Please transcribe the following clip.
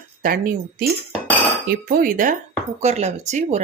தண்ணி ஊற்றி இப்போது இதை குக்கரில் வச்சு ஒரு